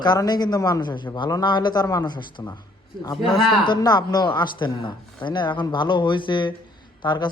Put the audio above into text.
কারণেই কিন্তু মানুষ আসে, ভালো না হলে তার মানুষ আসতো না। আপনারা শুনতেন না, আপনিও আসতেন না, তাই না? এখন ভালো হয়েছে তার কাছে।